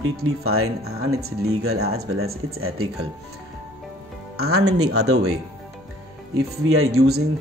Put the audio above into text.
Completely fine, and it's legal as well as it's ethical. And in the other way, if we are using